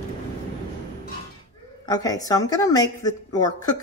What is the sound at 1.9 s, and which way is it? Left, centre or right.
A woman's voice, centre.